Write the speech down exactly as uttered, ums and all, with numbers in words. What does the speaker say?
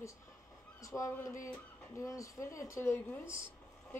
That's why we're gonna be doing this video today, guys.